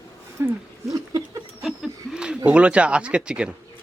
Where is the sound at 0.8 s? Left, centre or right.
Right.